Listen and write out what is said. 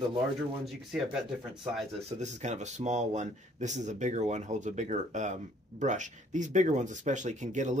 The larger ones, you can see I've got different sizes. So this is kind of a small one. This is a bigger one, holds a bigger brush. These bigger ones especially can get a little